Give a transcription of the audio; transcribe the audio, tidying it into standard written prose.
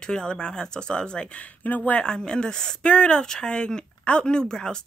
$2 brow pencil. So I was like, you know what? I'm in the spirit of trying out new brows.